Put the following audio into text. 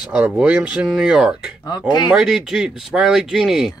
Out of Williamson, New York. Okay. Almighty Smiley Jeannie.